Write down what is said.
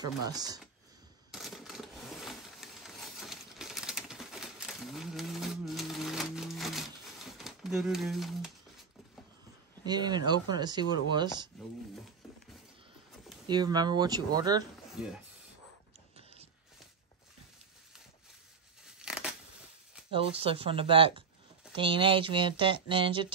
From us. You didn't even open it to see what it was? No. Do you remember what you ordered? Yes. That looks like from the back. Teenage Mutant Ninja.